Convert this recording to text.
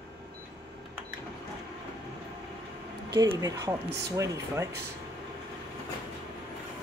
Getting a bit hot and sweaty, folks.